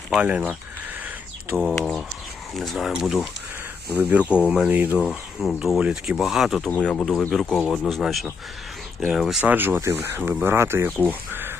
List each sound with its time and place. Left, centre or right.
0.3 s speech: right
1.5 s speech: centre
2.9 s speech: centre
4.7 s speech: right
5.0 s speech: centre
5.8 s speech: centre
6.7 s speech: centre
7.0 s speech: centre
9.4 s speech: right